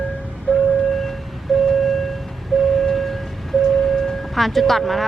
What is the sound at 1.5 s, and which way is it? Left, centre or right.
Vehicle, centre.